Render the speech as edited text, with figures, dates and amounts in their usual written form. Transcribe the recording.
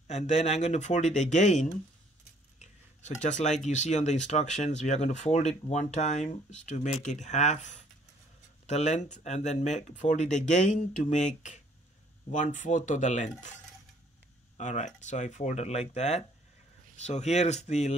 And then I'm going to fold it again. So just like you see on the instructions, we are going to fold it one time to make it half the length, and then fold it again to make 1/4 of the length. All right, so I fold it like that. So here is the